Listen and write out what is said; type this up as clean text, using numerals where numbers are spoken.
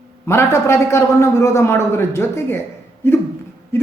ಮರಾಠ ಪ್ರಾಧಿಕಾರವನ್ನು ವಿರೋಧ ಮಾಡುವುದರ ಜೊತೆಗೆ ಇದು.